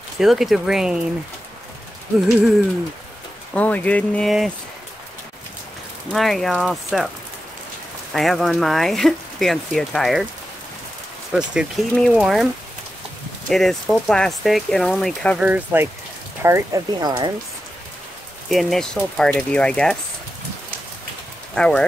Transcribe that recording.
See, look at the rain. Ooh. Oh my goodness. All right, y'all. So I have on my fancy attire. It's supposed to keep me warm. It is full plastic. It only covers like part of the arms. The initial part of you, I guess. That works.